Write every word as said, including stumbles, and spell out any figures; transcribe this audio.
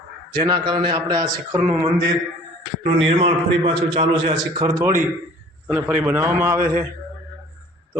જેના કારણે આપણે આ શિખરનું મંદિરનું નિર્માણ ફરી પાછું ચાલુ છે. આ શિખર તોડી અને ફરી બનાવવામાં આવે છે. તો.